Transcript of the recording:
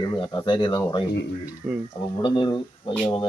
ഇരുന്ന് ആ കസേരയിൽ ഇരുന്ന് അങ്ങ് ഉറങ്ങി. അപ്പോൾ ഇവിടെ നിന്നൊരു പയ്യൻ വന്ന്.